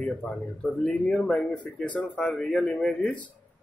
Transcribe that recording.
Upon A. तो linear magnification for real image is